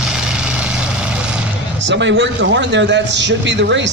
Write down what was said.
Somebody worked the horn there. That should be the race.